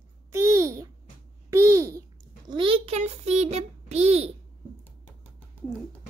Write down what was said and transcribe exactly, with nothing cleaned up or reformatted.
C. B. Lee can see the bee.